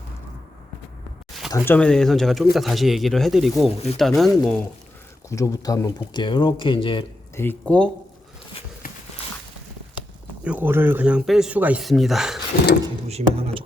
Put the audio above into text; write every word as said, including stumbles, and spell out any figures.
단점에 대해서는 제가 좀 이따 다시 얘기를 해드리고, 일단은 뭐 구조부터 한번 볼게요. 이렇게 이제 돼 있고 요거를 그냥 뺄 수가 있습니다. 이렇게 보시면 아주.